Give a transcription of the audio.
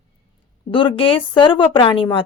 दुर्गे सर्व प्राणीमात्रे.